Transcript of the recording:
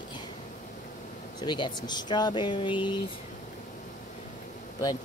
So we got some strawberries, bunch.